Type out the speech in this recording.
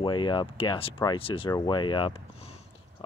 Way up, gas prices are way up.